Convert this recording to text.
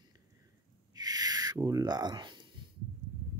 Chola.